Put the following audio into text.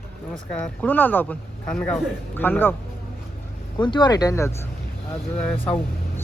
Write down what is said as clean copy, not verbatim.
नमस्कार. कुठून आलो आपण? खानगाव. खानगाव. कोणती व्हरायटी आणली आज? आज साऊ.